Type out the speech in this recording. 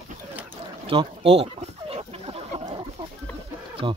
Cho. Oh. Cho.